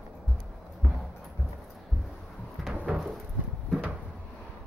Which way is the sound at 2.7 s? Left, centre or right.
Right.